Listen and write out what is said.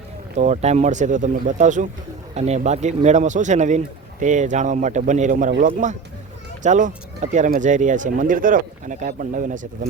તો ટાઈમ મળશે તો તમને બતાવશું. અને બાકી મેળામાં શું છે નવીન તે જાણવા માટે બની રહ્યો અમારા વ્લોગમાં. ચાલો, અત્યારે અમે જઈ રહ્યા છીએ મંદિર તરફ અને કાંઈ પણ નવીન હશે તો તમને.